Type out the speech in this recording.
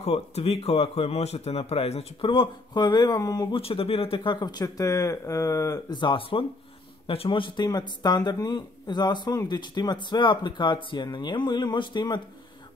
Tweakova koje možete napraviti. Znači, prvo, Huawei vam omogućuje da birate kakav ćete zaslon. Znači, možete imati standardni zaslon gdje ćete imati sve aplikacije na njemu ili možete imati